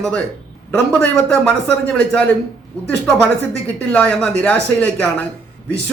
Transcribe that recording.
Trump ദൈവത്തെ മനസ്സറിഞ്ഞ് വിളിച്ചാലും ഉദ്ദിഷ്ട ഫലസിദ്ധി കിട്ടില്ല എന്ന നിരാശയിലേക്കാണ്.